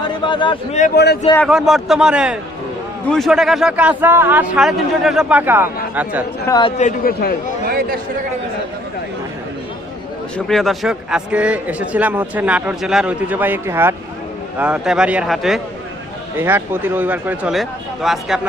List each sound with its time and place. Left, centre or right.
0.3 s a man's voice: left
0.9 s a man's voice: left
1.4 s speech: centre
6.5 s speech: left
7.6 s a sound: right
10.3 s speech: centre